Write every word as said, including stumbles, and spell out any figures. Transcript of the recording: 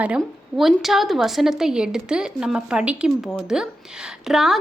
ஒன்றாவது வசனத்தை எடுத்து நம்ம படிக்கும்போது, ராஜ.